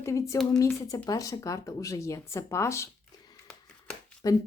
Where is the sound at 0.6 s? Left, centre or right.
Left.